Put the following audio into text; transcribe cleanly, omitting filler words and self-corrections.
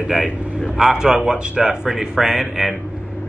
Day. After I watched Friendly Fran and